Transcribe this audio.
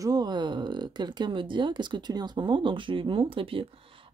Jour, quelqu'un me dit: «Ah, qu'est-ce que tu lis en ce moment?» Donc je lui montre et puis